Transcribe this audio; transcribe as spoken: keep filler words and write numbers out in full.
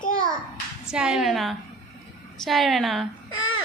ചായ വേണോ? ചായ വേണോ?